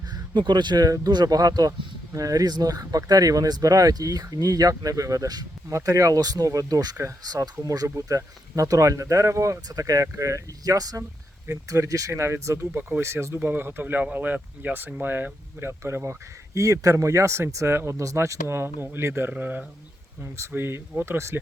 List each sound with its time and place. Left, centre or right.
0.1 s speech: right
1.1 s speech: right
5.6 s speech: right
20.2 s speech: right